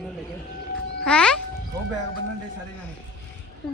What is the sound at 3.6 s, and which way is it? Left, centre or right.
Speech, centre.